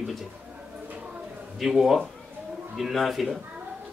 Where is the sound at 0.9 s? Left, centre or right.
Right.